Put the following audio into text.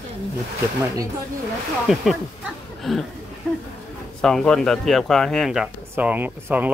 เก็บมาเอง สองคน แต่เทียบค่าแฮงกะ